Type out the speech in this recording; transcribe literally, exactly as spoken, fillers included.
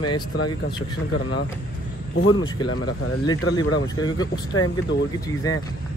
में इस तरह की कंस्ट्रक्शन करना बहुत मुश्किल है मेरा ख्याल है, लिटरली बड़ा मुश्किल है, क्योंकि उस टाइम के दौर की चीज़ें।